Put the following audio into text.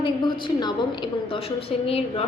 দেখব হচ্ছে নবম এবং দশম শ্রেণীর।